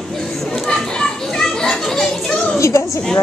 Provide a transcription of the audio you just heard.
You guys are great.